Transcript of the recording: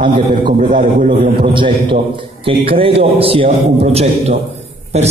Anche per completare quello che è un progetto che credo sia un progetto per